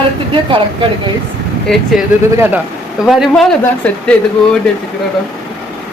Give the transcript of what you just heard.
വരുമാനത്തിന്റെ കണക്കാണ് ഗൈസ് ചെയ്തത് കേട്ടോ. വരുമാനം ഇതാ സെറ്റ് ചെയ്ത് കൊണ്ട് വെച്ചിരിക്കണോ.